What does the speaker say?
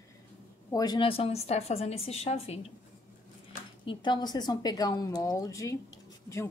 Hoje nós vamos estar fazendo esse chaveiro. Então, vocês vão pegar um molde de um